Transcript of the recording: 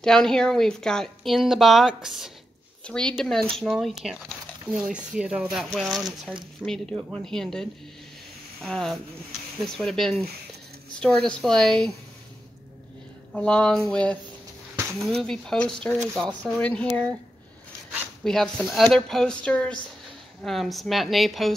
Down here we've got in the box, three-dimensional. You can't really see it all that well, and it's hard for me to do it one-handed. This would have been store display, along with the movie poster is also in here. We have some other posters, some matinee posters.